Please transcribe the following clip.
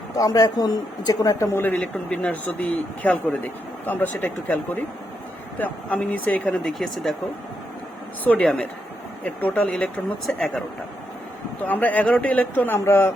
তো আমরা এখন যে কোনো একটা মৌলের ইলেকট্রন বিন্যাস যদি খেয়াল করে দেখি, তো আমরা সেটা একটু খেয়াল করি। তো আমি নিচে এখানে দেখিয়েছি, দেখো সোডিয়ামের এর টোটাল ইলেকট্রন হচ্ছে 11টা। তো আমরা 11টা ইলেকট্রন আমরা